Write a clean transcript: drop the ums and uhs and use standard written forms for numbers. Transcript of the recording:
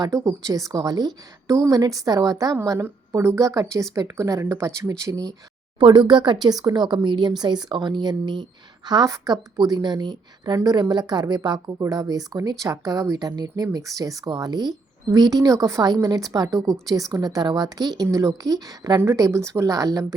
పాటు కుక్ చేసుకోవాలి. 2 మినిట్స్ తర్వాత మనం పొడుగ్గా కట్ చేసి పెట్టుకున్న 2 పచ్చిమిర్చిని, పొడుగ్గా కట్ చేసుకున్న ఒక మీడియం సైజ్ ఆనియన్ని, హాఫ్ కప్ పుదీనాని, 2 రెమ్మల కరివేపాకు కూడా వేసుకొని చక్కగా వీటన్నిటిని మిక్స్ చేసుకోవాలి. వీటిని ఒక 5 మినిట్స్ పాటు కుక్ చేసుకున్న తర్వాతకి ఇందులోకి 2 టేబుల్ స్పూన్ల అల్లం.